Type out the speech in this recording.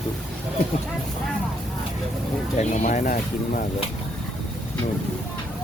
แกงหน่อไม้น่ากินมากเลย นู่น